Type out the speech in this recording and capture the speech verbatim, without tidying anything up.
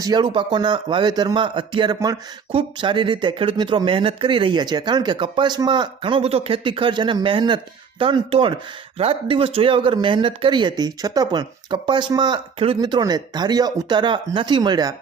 શિયાળુ પાકોના વાવેતરમાં અત્યારે પણ ખૂબ સારી રીતે ખેડૂત મિત્રો મહેનત કરી રહ્યા છે, કારણ કે કપાસમાં ઘણો બધો ખેતી ખર્ચ અને મહેનત, તન તોડ રાત દિવસ જોયા વગર મહેનત કરી હતી, છતાં પણ કપાસમાં ખેડૂત મિત્રોને ધાર્યા ઉતારા નથી મળ્યા.